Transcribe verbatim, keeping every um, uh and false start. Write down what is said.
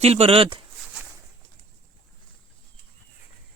परत.